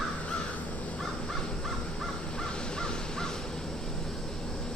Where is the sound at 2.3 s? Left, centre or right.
Centre.